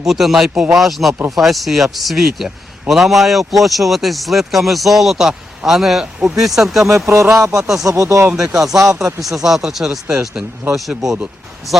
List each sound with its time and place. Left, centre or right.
0.1 s a man's voice: centre
7.1 s speech: right
8.3 s speech: centre